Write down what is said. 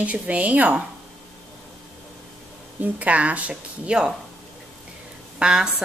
Gente vem, ó, encaixa aqui, ó, passa.